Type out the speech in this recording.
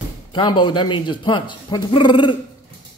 Combo, that means just punch. Punch.